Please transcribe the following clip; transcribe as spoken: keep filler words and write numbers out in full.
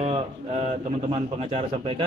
Teman-teman pengacara sampaikan.